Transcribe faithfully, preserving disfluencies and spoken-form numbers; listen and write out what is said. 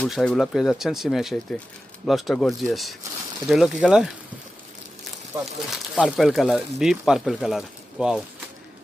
ফুল শাড়িগুলো পেয়ে যাচ্ছেন সিমিয়া শাড়িতে। ব্লাউজটা গর্জিয়াস। এটা হলো কি colour? Purple colour, deep purple colour. Wow.